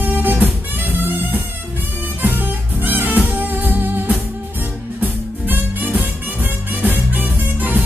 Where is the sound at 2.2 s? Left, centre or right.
Right.